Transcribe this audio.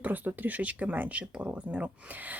Просто трішечки менший по розміру.